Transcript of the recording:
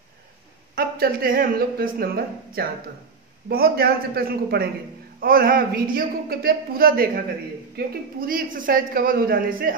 अब चलते हैं हम लोग प्रश्न नंबर 4 पर। बहुत ध्यान से प्रश्न को पढ़ेंगे और हाँ, वीडियो को कृपया पूरा देखा करिए, क्योंकि पूरी एक्सरसाइज कवर हो जाने से।